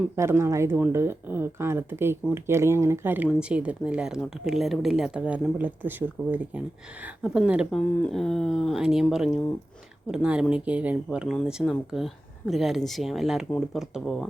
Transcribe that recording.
പിറന്നാളായതുകൊണ്ട് കാലത്ത് കേക്ക് മുറിക്കുക അല്ലെങ്കിൽ അങ്ങനെ കാര്യങ്ങളൊന്നും ചെയ്തിരുന്നില്ലായിരുന്നു കേട്ടോ. പിള്ളേർ ഇവിടെ ഇല്ലാത്ത കാരണം പിള്ളേർ തൃശ്ശൂർക്ക് പോയിരിക്കുകയാണ്. അപ്പം അന്നേരം അനിയൻ പറഞ്ഞു, ഒരു 4 മണിക്ക് കഴിഞ്ഞപ്പോൾ പറഞ്ഞു, എന്ന് വെച്ചാൽ നമുക്ക് ഒരു കാര്യം ചെയ്യാം, എല്ലാവർക്കും കൂടി പുറത്ത് പോവാം.